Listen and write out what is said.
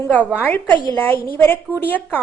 உங்க வாழ்க்கையில இனி வரக்கூடிய